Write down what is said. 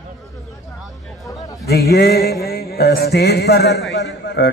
जी ये स्टेज पर।